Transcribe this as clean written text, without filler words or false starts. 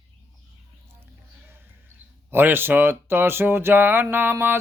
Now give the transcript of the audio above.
হরে সত্য সোজা নামাজ।